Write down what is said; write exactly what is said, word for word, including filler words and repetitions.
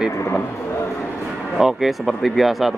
Teman-teman. Oke, seperti biasa.